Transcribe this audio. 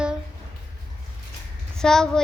সব।